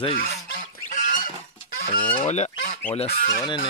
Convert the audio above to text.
É isso. Olha, olha só, neném.